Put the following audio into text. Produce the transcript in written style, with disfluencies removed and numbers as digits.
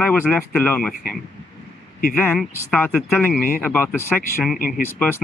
I was left alone with him. He then started telling me about a section in his personal